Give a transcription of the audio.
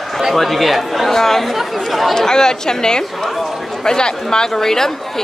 What'd you get? I got a chimney. Is that margarita?